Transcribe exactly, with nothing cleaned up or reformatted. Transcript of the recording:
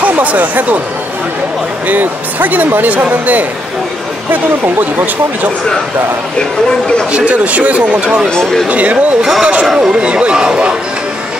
처음 봤어요, 해돈. 예, 사기는 많이 샀는데 해돈을 본 건 이번 처음이죠. 자, 실제로 쇼에서 온 건 처음이고, 일본 오사카 쇼를 오는 이유가 있네요.